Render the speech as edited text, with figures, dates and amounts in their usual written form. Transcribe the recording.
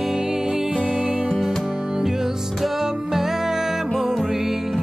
Just a memory.